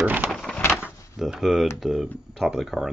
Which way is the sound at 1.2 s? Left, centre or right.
Centre.